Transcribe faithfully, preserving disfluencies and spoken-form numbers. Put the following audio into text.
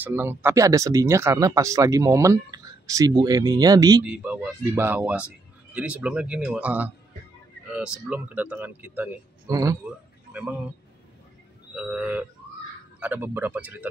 Seneng. Tapi ada sedihnya karena pas lagi momen si Bu Eninya di Dibawa, dibawa. Evakuasi. Jadi sebelumnya gini, Wak. Uh. Eh, sebelum kedatangan kita nih, Mm-hmm. berdua, memang eh, ada beberapa cerita.